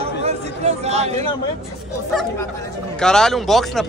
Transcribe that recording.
Caralho, um box na